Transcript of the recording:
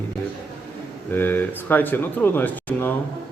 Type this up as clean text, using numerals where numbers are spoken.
Słuchajcie, no trudno, jest ciemno.